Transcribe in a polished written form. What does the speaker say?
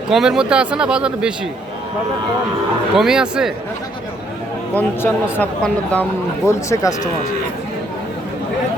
কমের মধ্যে আছে না বাজার বেশি? কমই আছে। 55-56 দাম বলছে কাস্টমার।